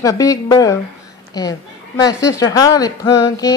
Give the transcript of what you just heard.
My big bro and my sister Harley Punkin.